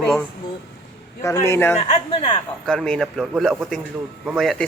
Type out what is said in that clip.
Mo? Facebook. Yung Carmina. Add mo na ako. Carmina Flor. Wala ako ting load. Mamaya.